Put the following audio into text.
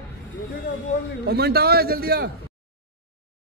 ओ मंटा, ओए जल्दी आ।